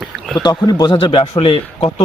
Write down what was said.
তো তখনই বোঝা যাবে আসলে কত।